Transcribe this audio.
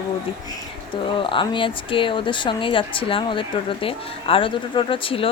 বৌদি। তো আমি আজকে ওদের সঙ্গেই যাচ্ছিলাম ওদের টোটোতে। আরও দুটো টোটো ছিল।